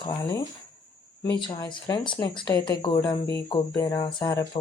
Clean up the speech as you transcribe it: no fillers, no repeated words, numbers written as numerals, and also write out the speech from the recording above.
మీ choice friends. Next అయితే గోడంబి, కొబ్బరి, సారపప్పు.